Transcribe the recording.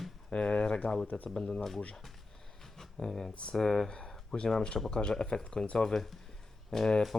regały te, co będą na górze. Więc później Wam jeszcze pokażę efekt końcowy.